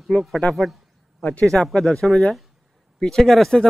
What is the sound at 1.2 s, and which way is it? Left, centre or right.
Speech, left.